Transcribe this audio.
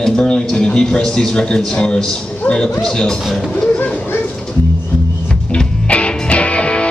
In Burlington, and he pressed these records for us right up for sale there.